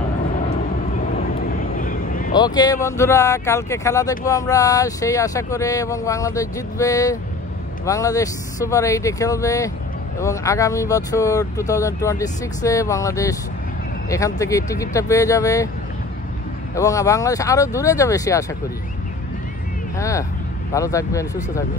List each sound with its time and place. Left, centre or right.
0.9 s vehicle: left
2.3 s speech: centre
16.7 s speech: centre
20.0 s speech: centre